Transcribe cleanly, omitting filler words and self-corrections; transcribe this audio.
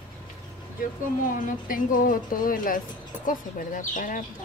Yo como no tengo todas las cosas, ¿verdad? Para